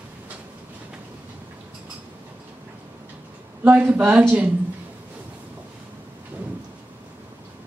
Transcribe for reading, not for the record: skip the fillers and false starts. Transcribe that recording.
Like a Virgin.